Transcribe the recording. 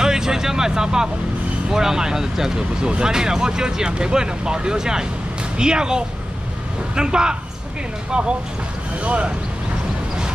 一千先卖300块，无人买。它的价格不是我在。按呢啦，我少钱，客买两包对啥？鱼仔五，200，我给你200块，来多来。